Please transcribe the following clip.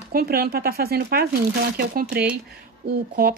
Comprando pra tá fazendo pazinho. Então, aqui eu comprei o copo.